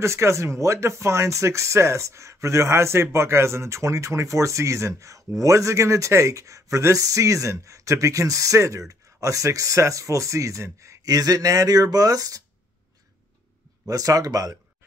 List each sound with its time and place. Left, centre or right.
0.0 s speech: right
13.8 s speech: right